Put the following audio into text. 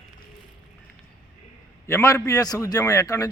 ఎంఆర్పిఎస్ ఉద్యమం ఎక్కడి నుంచి?